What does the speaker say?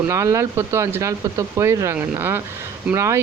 4 நாள் பொறுத்தோ 5 நாள் பொறுத்தோ போயிடுறாங்கன்னா நாய்.